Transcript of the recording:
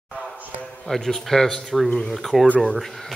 I just passed through a corridor.